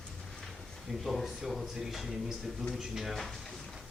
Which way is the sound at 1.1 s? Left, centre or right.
Centre.